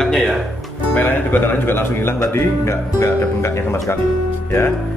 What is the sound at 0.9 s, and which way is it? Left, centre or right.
Speech, left.